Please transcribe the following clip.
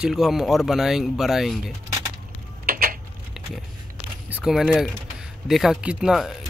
को हम और बढ़ाएंगे, ठीक है। इसको मैंने देखा कितना।